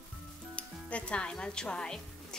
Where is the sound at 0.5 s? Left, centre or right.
Centre.